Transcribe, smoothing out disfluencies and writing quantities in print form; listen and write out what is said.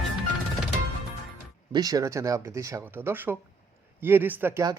বিশ্বের রচনায় আপনাদের স্বাগত। দর্শক, ইয়ে রিস্তা ক্যা।